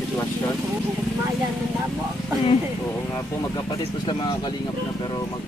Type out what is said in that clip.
Sitwasyon. Maya na namo. Oo nga po, magkapatid po sila mga kalingap na pero.